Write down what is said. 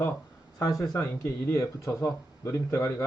사실상 인기 1위에 붙여서 노림 대가리가.